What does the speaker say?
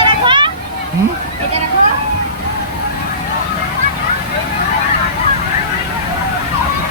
হুম? এটা রাখো।